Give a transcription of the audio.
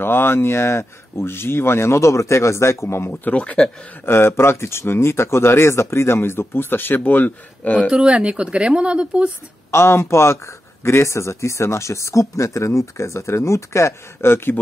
Ležanje, uživanje. No dobro, tega zdaj, ko imamo otroke, praktično ni, tako da res, da pridemo iz dopusta še bolj utrujeni, kot gremo na dopust. Ampak gre se za tiste naše skupne trenutke, za trenutke, ki